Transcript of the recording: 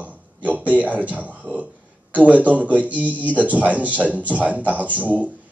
有悲哀的场合，各位都能够一一的传神传达出。